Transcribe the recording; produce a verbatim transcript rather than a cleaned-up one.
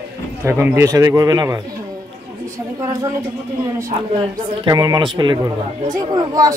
তো এখন বিয়ে শাদী করবেন আবার? হ্যাঁ, বিয়ে শাদী করার জন্য তো প্রতিবেদনের সামনে দাঁড়াচ্ছি। কেমন মানুষ পেলে করবেন? যে কোনো।